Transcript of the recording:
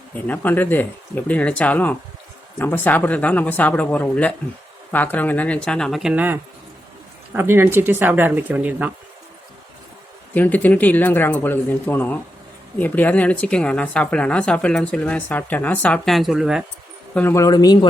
என்ன பண்ணுறது, எப்படி நினச்சாலும் நம்ம சாப்பிட்றது தான் நம்ம சாப்பிட போகிறோம். உள்ளே பார்க்குறவங்க என்ன நினச்சா நமக்கு என்ன அப்படின்னு நினச்சிட்டு சாப்பிட ஆரம்பிக்க வேண்டியது தான். தின்னுட்டு தின்னுட்டு இல்லைங்கிறாங்க போல இருக்குதுன்னு தோணும். எப்படியாவது நினச்சிக்கோங்க, நான் சாப்பிட்லனா சாப்பிட்லான்னு சொல்லுவேன், சாப்பிட்டேன்னா சாப்பிட்டேன்னு சொல்லுவேன். இப்போ நம்மளோட மீன்.